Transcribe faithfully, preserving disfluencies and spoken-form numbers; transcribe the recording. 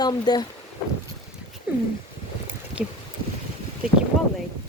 Там, де м, такі, такі маленькі.